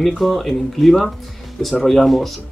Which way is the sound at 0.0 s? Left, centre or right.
Centre.